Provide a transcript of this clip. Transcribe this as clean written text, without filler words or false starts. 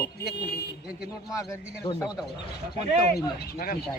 एक मिनिट, त्यांची नोट माघारी दिली ना, सौदा होतो. कोणतं होईल?